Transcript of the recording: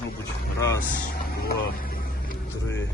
Мабуть, раз, два, три.